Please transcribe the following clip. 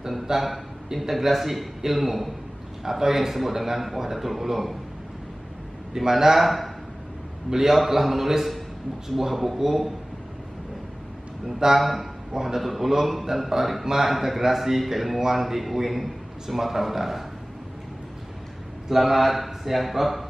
Tentang integrasi ilmu atau yang disebut dengan Wahdatul Ulum, di mana beliau telah menulis sebuah buku tentang Wahdatul Ulum dan paradigma integrasi keilmuan di UIN Sumatera Utara. Selamat siang, Prof.